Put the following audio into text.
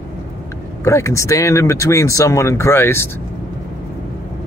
But I can stand in between someone and Christ.